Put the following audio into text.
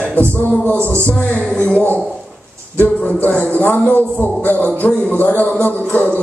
But some of us are saying we want different things. And I know folk that are dreamers. I got another cousin.